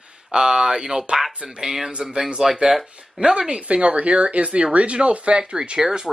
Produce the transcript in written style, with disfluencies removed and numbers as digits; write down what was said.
You know, pots and pans and things like that. Another neat thing over here is the original factory chairs were